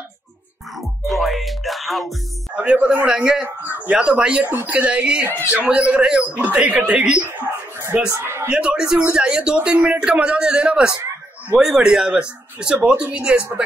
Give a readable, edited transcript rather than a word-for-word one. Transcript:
अब ये पतंग उड़ाएंगे, या तो भाई ये टूट के जाएगी या मुझे लग रहा है ये उड़ते ही कटेगी। बस ये थोड़ी सी उड़ जाइए, 2-3 मिनट का मजा दे देना बस, वही बढ़िया है। बस इससे बहुत उम्मीद है इस पतंग।